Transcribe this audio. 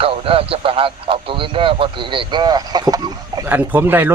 9เด้อจะไปหาเอาตัวอื่นเด้อบ่ถือเลขเด้อ ผมได้